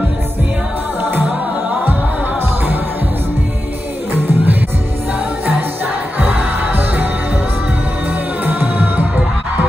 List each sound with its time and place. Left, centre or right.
4.1 s music: right
6.1 s music: right
8.5 s music: right